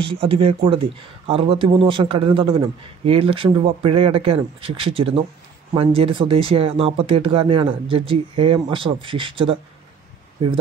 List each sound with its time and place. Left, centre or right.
0.1 s speech: centre